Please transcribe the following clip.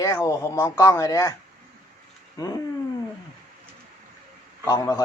โอ้โหมองกล้องเลยเนี่ย กล้องไม่ค่อย